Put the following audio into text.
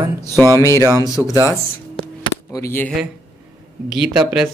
स्वामी राम सुखदास। और ये है गीता प्रेस।